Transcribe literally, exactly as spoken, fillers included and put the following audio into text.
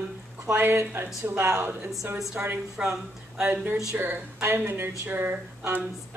Quiet uh, to loud, and so it's starting from a nurturer. I am a nurturer. Um,